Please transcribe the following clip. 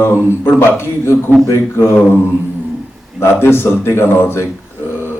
पण बाकी खूप एक नाते सलते का नावाचं एक.